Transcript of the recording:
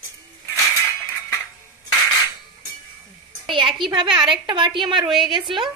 একইভাবে আরেকটা বাটি আমার রয়ে গেছিলো।